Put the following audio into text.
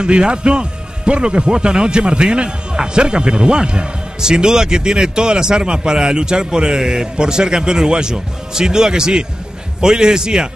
Candidato, por lo que jugó esta noche, Martín, a ser campeón uruguayo. Sin duda que tiene todas las armas para luchar por ser campeón uruguayo. Sin duda que sí. Hoy les decía,